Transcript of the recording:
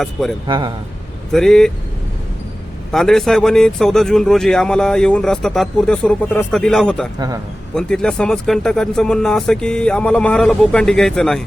आजपर्यंत. हा हा हा तरी तांदळे साहेबांनी 14 जून रोजी आम्हाला येऊन रस्ता तात्पुरत्या स्वरूपात रस्ता दिला होता. हा हा पण तिथल्या समाजकंटकांचं म्हणणं असं की आम्हाला महाराला बोकांडी घ्यायचं नाही.